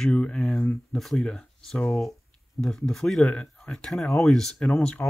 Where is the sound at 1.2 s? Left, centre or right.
Centre.